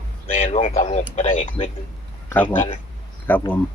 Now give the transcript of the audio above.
แม่นวง36ก็ได้เป็น ครับผม กัน ครับผม